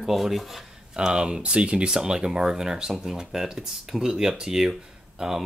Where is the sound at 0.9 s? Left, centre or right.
Centre.